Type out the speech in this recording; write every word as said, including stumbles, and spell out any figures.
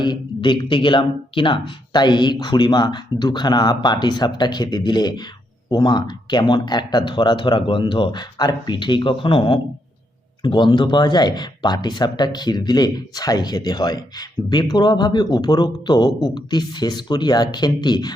দেখতে গেলাম কি না, তাই খুড়িমা দুখানা পাটিসাপটা খেতে দিলে। ওমা, কেমন একটা ধরা ধরা গন্ধ! আর পিঠেই কখনো গন্ধ পাওয়া যায়? পাটিসাপটা ক্ষীর দিলে ছাই খেতে হয়। বেপরোয়াভাবে উপরোক্ত উক্তি শেষ করিয়া ক্ষেন্তি।